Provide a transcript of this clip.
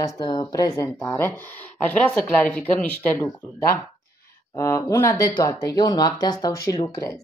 Această prezentare, aș vrea să clarificăm niște lucruri, da? Una de toate, eu noaptea stau și lucrez.